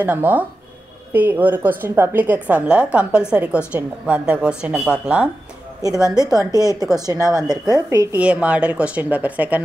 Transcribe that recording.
நம்ம ஒரு question public எக்ஸாமில் கம்பல்சரி கொஸ்டின் வந்த கொஸ்டினை பார்க்கலாம். இது வந்து 28th கொஸ்டினாக வந்திருக்கு. PTA model question paper second.